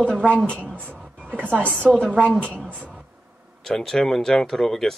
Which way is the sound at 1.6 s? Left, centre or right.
Centre.